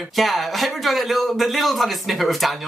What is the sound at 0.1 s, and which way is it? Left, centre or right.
Speech, centre.